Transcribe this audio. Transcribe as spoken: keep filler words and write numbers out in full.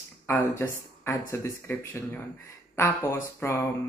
I'll just add sa description yon. Tapos, from